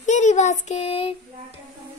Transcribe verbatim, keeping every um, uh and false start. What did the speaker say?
ये रही बास्केट।